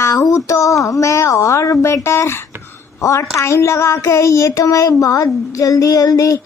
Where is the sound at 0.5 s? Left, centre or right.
Left.